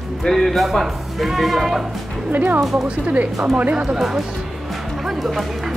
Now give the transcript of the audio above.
Dari D8, dari D8. Nggak, dia nggak mau fokus itu deh. Oh, mau deh atau fokus. Aku juga pakai itu.